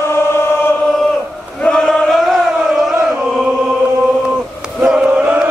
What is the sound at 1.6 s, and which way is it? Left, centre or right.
Chant, centre.